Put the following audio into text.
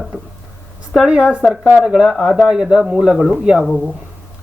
ಸ್ಥಳೀಯ ಸರ್ಕಾರಗಳ ಆದಾಯದ ಮೂಲಗಳು ಯಾವುವು?